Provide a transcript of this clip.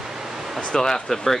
I still have to break